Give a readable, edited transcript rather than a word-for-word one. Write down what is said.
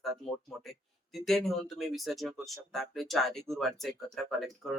मोठमोठे, तिथे नेऊन तुम्ही विसर्जन करू शकता. आपले चारही गुरुवारचे एकत्र कलेक्ट करून.